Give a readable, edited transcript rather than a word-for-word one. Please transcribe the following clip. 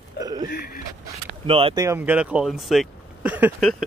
No, I think I'm gonna call in sick.